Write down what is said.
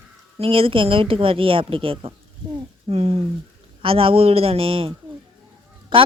நீங்கள் எதுக்கு எங்கள் வீட்டுக்கு வர்றியா அப்படி கேட்கும். ம், அது அவங்க வீடு தானே.